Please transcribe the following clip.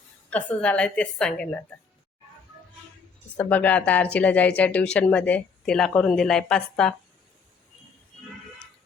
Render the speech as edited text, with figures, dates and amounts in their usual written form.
कसं झालं आहे तेच सांगेन आता. तसं बघा, आता आर्चीला जायचं आहे ट्युशनमध्ये, तिला करून दिला आहे पास्ता.